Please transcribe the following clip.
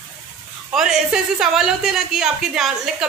और ऐसे ऐसे सवाल होते हैं ना कि आपके ध्यान, लाइक।